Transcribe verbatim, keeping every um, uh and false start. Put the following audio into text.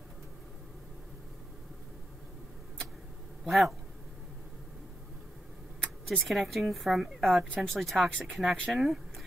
Well, disconnecting from a potentially toxic connection.